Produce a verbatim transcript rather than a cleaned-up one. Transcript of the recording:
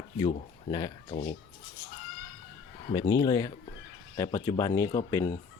อยู่นะฮะตรงนี้ แบบนี้เลยครับ แต่ปัจจุบันนี้ก็เป็น